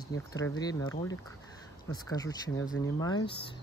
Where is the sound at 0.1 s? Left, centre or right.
Centre.